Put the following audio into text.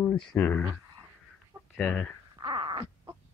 Cha.